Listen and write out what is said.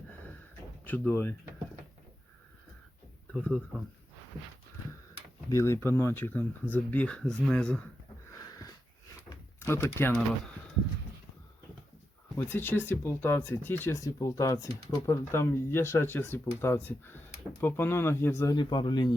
Чудові. Ту-ту-ту. Білий панончик там забіг знизу. Отаке, народ. Оці чисті полтавці, ті чисті полтавці, там є ще чисті полтавці. По панонах є взагалі пару ліній.